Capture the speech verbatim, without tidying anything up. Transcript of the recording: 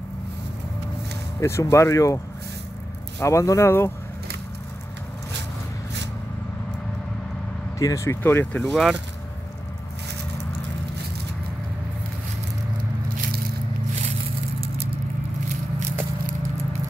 Es un barrio abandonado. Tiene su historia este lugar.